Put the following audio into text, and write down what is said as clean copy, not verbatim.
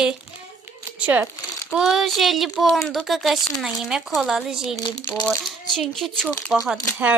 Çöp. Bu jelibondu qaqaşımla yemək kolalı jelibon. Çünki çox bahadır. Hər.